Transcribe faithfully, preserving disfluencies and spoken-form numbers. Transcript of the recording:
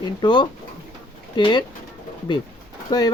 Into ten B. তো।